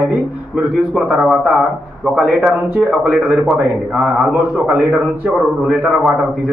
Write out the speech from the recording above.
అనేది మీరు తీసుకున్న తర్వాత 1 లీటర్ నుంచి 1 లీటర్ సరిపోతాయండి. ఆల్మోస్ట్ 1 లీటర్ నుంచి ఒక 2 లీటర్ వాటర్.